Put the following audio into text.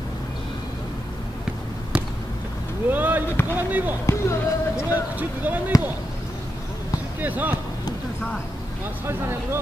우와, 이거 누가 봤네, 이거? 이거 누가 봤네, 이거? 7대4. 7대4. 아, 살살 해보라.